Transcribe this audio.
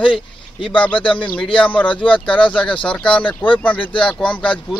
નહીં. એ બાબતે અમે મીડિયામાં રજૂઆત કરે છે કે સરકારને કોઈ પણ રીતે આ કામકાજ પૂરું.